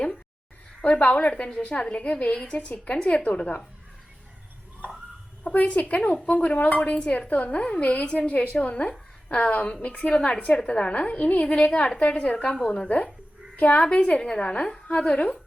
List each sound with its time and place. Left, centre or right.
0.8 s a woman's voice: left
5.4 s a woman's voice: left
13.6 s a woman's voice: left